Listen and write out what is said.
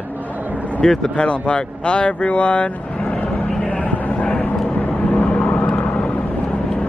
Here's the Pedal Park. Hi everyone.